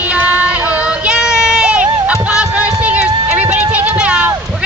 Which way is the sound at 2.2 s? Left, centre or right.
Centre.